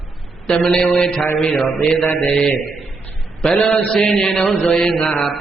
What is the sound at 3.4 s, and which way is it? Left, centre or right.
Mantra, centre.